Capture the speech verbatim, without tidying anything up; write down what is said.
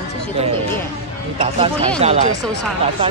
这些都得练。你打三场下来，你不练你就受伤。打三。